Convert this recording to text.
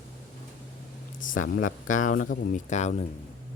สำหรับ9นะครับผมมี 91